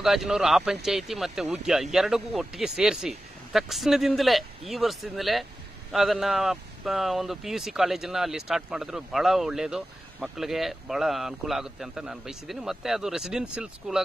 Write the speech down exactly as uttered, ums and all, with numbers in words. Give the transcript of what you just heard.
ಗಾಜನೂರು ಆ ಪಂಚಾಯಿತಿ ಮತ್ತು ಉಗ್ಯ ಎರಡಕ್ಕೂ ಒಟ್ಟಿಗೆ ಸೇರಿಸಿ ತಕ್ಷಣದಿಂದಲೇ ಈ ವರ್ಷದಿಂದಲೇ ಅದನ್ನು ಒಂದು P U C ಕಾಲೇಜನ್ನು ಅಲ್ಲಿ ಸ್ಟಾರ್ಟ್ ಮಾಡಿದ್ರು ಬಹಳ ಒಳ್ಳೆಯದು, ಮಕ್ಕಳಿಗೆ ಬಹಳ ಅನುಕೂಲ ಆಗುತ್ತೆ ಅಂತ ನಾನು ಬಯಸಿದ್ದೀನಿ. ಮತ್ತು ಅದು ರೆಸಿಡೆನ್ಷಿಯಲ್ ಸ್ಕೂಲ್.